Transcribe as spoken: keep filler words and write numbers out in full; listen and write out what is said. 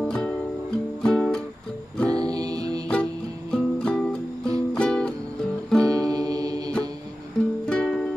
ใน ตัวเอง